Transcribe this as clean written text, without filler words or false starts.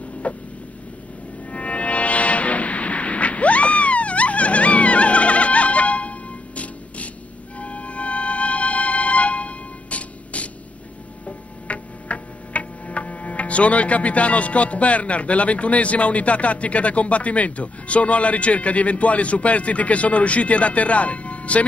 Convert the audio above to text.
Sono il capitano Scott Bernard della 21ª unità tattica da combattimento. Sono alla ricerca di eventuali superstiti che sono riusciti ad atterrare. Se mi